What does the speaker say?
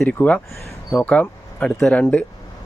ഇരിക്കുക. നോക്കാം അടുത്ത രണ്ട്.